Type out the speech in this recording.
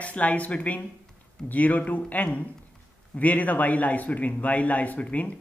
X lies between 0 to n, where is the y lies between? Y lies between